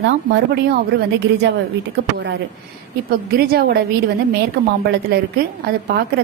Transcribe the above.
தான் மறுபடியும் அவர் வந்து கிரிஜா வீட்டுக்கு போகிறாரு. இப்போ கிரிஜாவோட வீடு வந்து மேற்கு மாம்பலத்தில் இருக்குது. அது பார்க்குற.